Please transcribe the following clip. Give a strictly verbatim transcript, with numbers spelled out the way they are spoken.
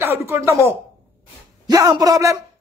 Taxaw di ko ndamoo. Y a un problème.